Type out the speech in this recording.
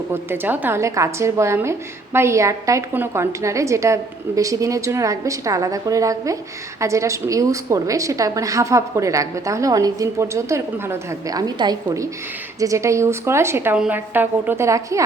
করতে চাও তাহলে কাচের বয়ামে বা এয়ারটাইট কোনো কন্টেনারে যেটা বেশি দিনের জন্য রাখবে সেটা আলাদা করে রাখবে, আর যেটা ইউজ করবে সেটা মানে হাফ হাফ করে রাখবে, তাহলে অনেক দিন পর্যন্ত এরকম ভালো থাকবে। আমি তাই করি, যে যেটা ইউজ করা সেটা অন্য একটা কৌটোতে রাখি।